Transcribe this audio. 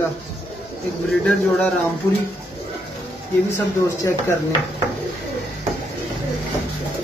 एक ब्रीडर जोड़ा रामपुरी, ये भी सब दोस्त चेक कर लें।